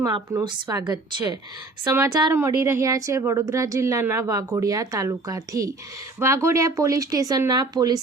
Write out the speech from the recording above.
આપનું સ્વાગત છે. સમાચાર મળી રહ્યા છે વડોદરા જિલ્લાના વાઘોડિયા તાલુકાથી. વાઘોડિયા પોલીસ સ્ટેશનના પોલીસ.